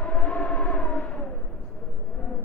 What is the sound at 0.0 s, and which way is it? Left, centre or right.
Civil defense siren, left.